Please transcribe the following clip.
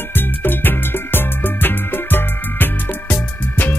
(no speech)